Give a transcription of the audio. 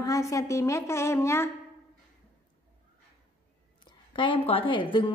2 cm các em nhé. Các em có thể dừng.